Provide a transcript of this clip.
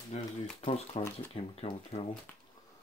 There's these postcards that came with Kettle Kettle.